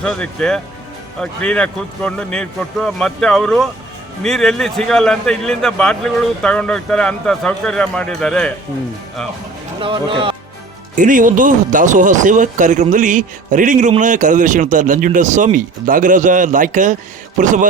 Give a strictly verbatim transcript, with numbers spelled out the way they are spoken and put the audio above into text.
ಅದಕ್ಕೆ ಕ್ಲೀನಾಗಿ ಕೂತ್ಕೊಂಡು ನೀರು ಕೊಟ್ಟು, ಮತ್ತೆ ಅವರು ನೀರು ಎಲ್ಲಿ ಸಿಗಲ್ಲ ಅಂತ ಇಲ್ಲಿಂದ ಬಾಟ್ಲಿಗಳು ತಗೊಂಡೋಗ್ತಾರೆ ಅಂತ ಸೌಕರ್ಯ ಮಾಡಿದ್ದಾರೆ. ಹಾ. ಇನ್ನು ಈ ಒಂದು ದಾಸೋಹ ಸೇವಾ ಕಾರ್ಯಕ್ರಮದಲ್ಲಿ ರೀಡಿಂಗ್ ರೂಮ್ನ ಕಾರ್ಯದರ್ಶಿಗಳಾದ ನಂಜುಂಡಸ್ವಾಮಿ, ನಾಗರಾಜ ನಾಯ್ಕ, ಪುರಸಭಾ.